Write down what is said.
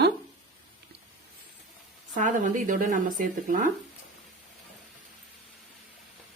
சாதம் வந்து இதோட நம்ம சேர்த்துக்கலாம்.